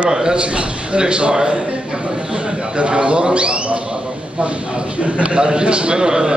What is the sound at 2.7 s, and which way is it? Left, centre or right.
A man's voice, right.